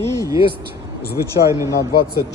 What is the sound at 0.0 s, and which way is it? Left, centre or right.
Vehicle, centre.